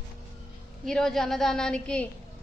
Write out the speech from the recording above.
ఈరోజు అన్నదానానికి.